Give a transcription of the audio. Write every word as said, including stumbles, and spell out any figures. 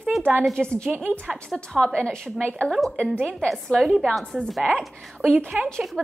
They're done, just gently touch the top and it should make a little indent that slowly bounces back. Or you can check with